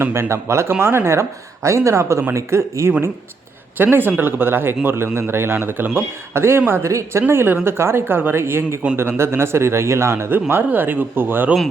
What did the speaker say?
வேண்டாம். வழக்கமான நேரம் 5:40 மணிக்கு ஈவினிங் சென்னை சென்ட்ரலுக்கு பதிலாக எக்மோரிலிருந்து இந்த ரயிலானது கிளம்பும். அதே மாதிரி சென்னையிலிருந்து காரைக்கால் வரை இயங்கி கொண்டிருந்த தினசரி ரயிலானது மறு அறிவிப்பு வரும்.